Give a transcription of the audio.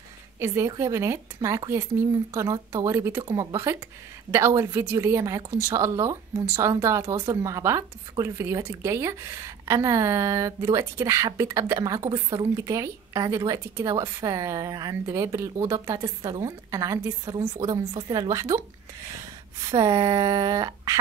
ازيكم يا بنات؟ معاكم ياسمين من قناة طوري بيتك ومطبخك. ده أول فيديو ليا معاكم ان شاء الله، وان شاء الله نفضل على تواصل مع بعض في كل الفيديوهات الجاية. أنا دلوقتي كده حبيت ابدا معاكم بالصالون بتاعي. أنا دلوقتي كده واقفة عند باب الأوضة بتاعه الصالون. أنا عندي الصالون في أوضة منفصلة لوحده.